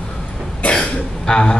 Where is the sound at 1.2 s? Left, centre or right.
Centre.